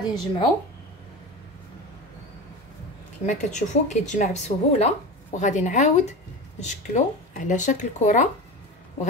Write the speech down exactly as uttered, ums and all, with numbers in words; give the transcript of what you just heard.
غادي نجمعو كما كتشوفوا كيتجمع بسهولة، وغادي نعاود نشكلو على شكل كره.